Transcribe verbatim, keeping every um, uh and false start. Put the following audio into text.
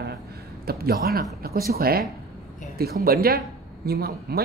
Tập võ là, là có sức khỏe Yeah. thì không bệnh chứ. Nhưng mà mấy.